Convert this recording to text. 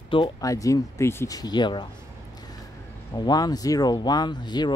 101 тысяч евро. 101